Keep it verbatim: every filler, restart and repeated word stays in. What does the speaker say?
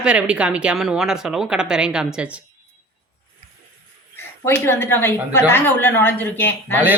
பேர் எப்படி காமிக்காமன்னு ஓனர் சொல்லவும் கடைப்பேரையும் காமிச்சாச்சு. போயிட்டு வந்துட்டோங்க. இப்போ தாங்க உள்ள நுழைஞ்சிருக்கேன். மலையில.